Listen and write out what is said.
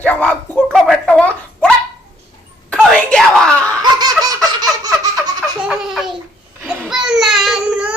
కూట్లో పెట్టవా, కవింగావా? ఇప్పుడు.